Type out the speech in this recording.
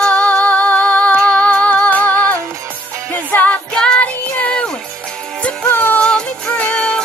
'Cause I've got you to pull me through.